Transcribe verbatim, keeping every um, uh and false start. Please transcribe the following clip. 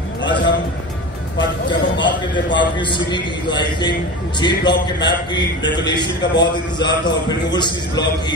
आज हम जब हम बात करते हैं park view city की, तो I think J block के मैप की रेवलेशन का बहुत इंतजार था और फिर ओवरसीज ब्लॉक की।